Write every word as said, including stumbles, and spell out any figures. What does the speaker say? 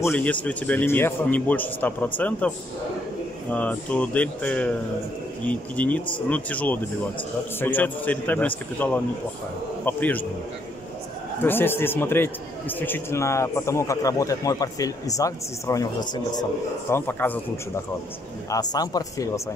Более, если у тебя лимит не больше ста процентов, то дельты и к единице, ну, тяжело добиваться. Да? То есть, получается, у тебя рентабельность да. капитала неплохая. По-прежнему. То есть, если смотреть исключительно по тому, как работает мой портфель из акций, сравнивать с индексом, то он показывает лучшую доходность. А сам портфель, во